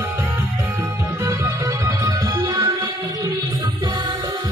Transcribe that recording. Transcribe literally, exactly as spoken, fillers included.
ยามนี้มีสุขใจ